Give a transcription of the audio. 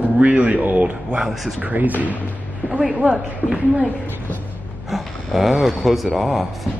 Really old. Wow, this is crazy. Oh wait, look, you can like... Oh, close it off.